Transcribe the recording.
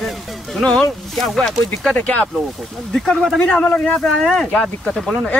सुनो, क्या हुआ है? कोई दिक्कत है क्या आप लोगों को? दिक्कत हुआ तभी ना हम लोग यहाँ पे आए हैं। क्या दिक्कत है बोलो ना।